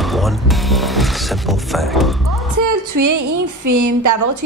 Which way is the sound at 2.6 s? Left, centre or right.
Right.